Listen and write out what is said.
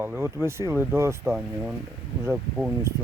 От висіли до останнього, вже повністю.